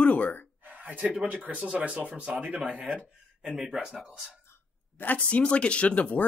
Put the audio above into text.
To her? I taped a bunch of crystals that I stole from Sandy to my hand and made brass knuckles. That seems like it shouldn't have worked.